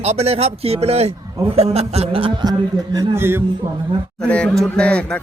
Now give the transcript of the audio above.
เอาไปเลยครับขี่ไปเลย อบตน้ำสวยนะครับพาเด็กๆมาหน้าเวทีก่อนนะครับ แสดงชุดแรกนะ